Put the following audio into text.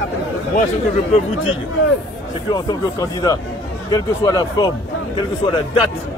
Moi, ce que je peux vous dire, c'est qu'en tant que candidat, quelle que soit la forme, quelle que soit la date.